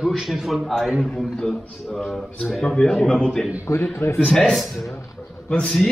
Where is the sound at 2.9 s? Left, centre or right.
Centre.